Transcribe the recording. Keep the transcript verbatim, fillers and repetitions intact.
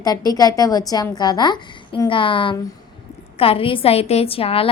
థర్టీకి అయితే వచ్చాం కదా. ఇంకా కర్రీస్ అయితే చాలా.